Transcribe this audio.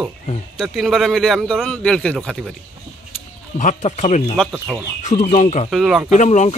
তা তিনবারে মিলে আমি ধরুন 1.5 কেজি খাতে পারি। ভাত টাত খাবেন না? ভাত টাত খাবো না, শুধু লঙ্কা। শুধু লঙ্কা। এরকম লঙ্কা।